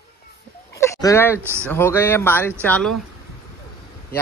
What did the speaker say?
तो गाइस हो गई है बारिश चालू।